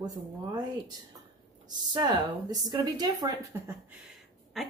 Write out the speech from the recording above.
With white. So this is going to be different. I